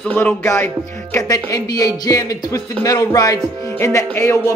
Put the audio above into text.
The little guy got that NBA Jam and Twisted Metal rides and the AOL.